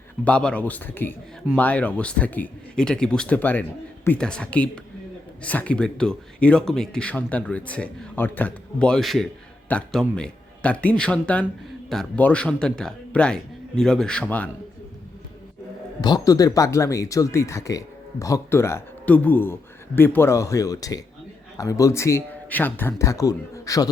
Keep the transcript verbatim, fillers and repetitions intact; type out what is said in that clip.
বাবার অবস্থা কি, মায়ের অবস্থা কি, এটা কি বুঝতে পারেন পিতা সাকিব? সাকিবের তো এরকম একটি সন্তান রয়েছে, অর্থাৎ বয়সের তারতম্যে তার তিন সন্তান, তার বড় সন্তানটা প্রায় নীরবের সমান। ভক্তদের পাগলামি চলতেই থাকে, ভক্তরা তবুও বেপরোয়া হয়ে ওঠে। আমি বলছি সাবধান থাকুন, সতর্ক।